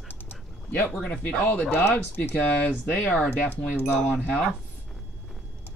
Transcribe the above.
Yep, we're going to feed all the dogs because they are definitely low on health.